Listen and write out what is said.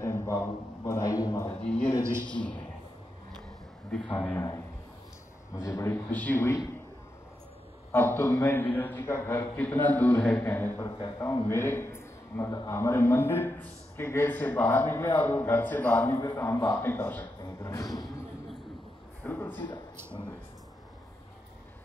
बाबू बधाई है महाराज जी, ये रजिस्ट्री है, दिखाने आए, मुझे बड़ी खुशी हुई। अब तो मैं विनोद जी का घर कितना दूर है कहने पर कहता हूँ, मेरे मतलब हमारे मंदिर के गेट से बाहर निकले और वो घर से बाहर निकले तो हम बातें कर सकते हैं, इतना दूर, बिल्कुल सीधा मंदिर से।